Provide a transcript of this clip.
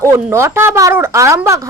ও 9টা 12-র Arambagh.